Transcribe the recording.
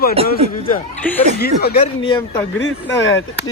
બનાવું છું તું ગીત વગર નિયમ તગડી ના.